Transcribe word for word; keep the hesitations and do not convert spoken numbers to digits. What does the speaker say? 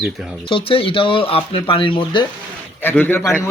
দিতে হবে। হচ্ছে এটাও আপনার পানির মধ্যে এক লিটার পানির।